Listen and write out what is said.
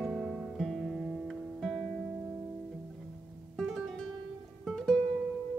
(no speech)